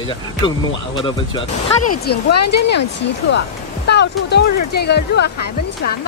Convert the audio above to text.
一下更暖和的温泉。它这景观真挺奇特，到处都是这个热海温泉。